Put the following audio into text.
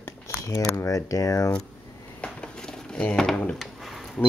The camera down, and I'm gonna